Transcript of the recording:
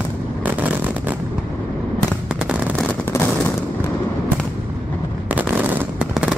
(no speech)